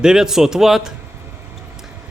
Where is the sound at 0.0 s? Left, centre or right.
Centre.